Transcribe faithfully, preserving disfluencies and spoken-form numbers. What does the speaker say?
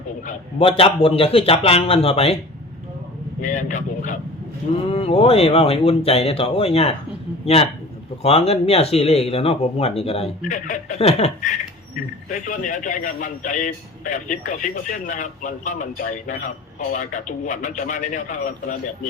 ผมครับ บ่จับบนก็คือจับล่างมันต่อไป แม่นครับผมครับ อืมโอ้ยเว้าให้อุ่นใจเนี่ยต่อโอ้ยยากยากขอเงินเมียซื้อเลขอีกแล้วเนาะผมงวดนี้ก็ได้ ในส่วนนี้อาจารย์ก็มั่นใจแปดสิบเก้าสิบเปอร์เซ็นต์นะครับ มันความมั่นใจนะครับ เพราะว่ากับทุกงวดมันจะมาในแนวทางลักษณะแบบนี้